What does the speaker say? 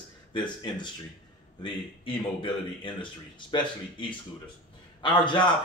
This industry, the e-mobility industry, especially e-scooters. Our job